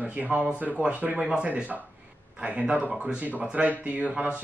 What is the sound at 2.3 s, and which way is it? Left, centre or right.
Speech, right.